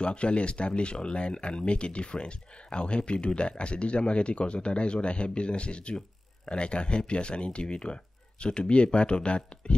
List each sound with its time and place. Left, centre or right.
0.0 s speech: left